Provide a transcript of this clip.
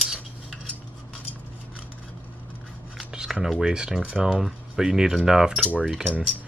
Just kind of wasting film, but you need enough to where you can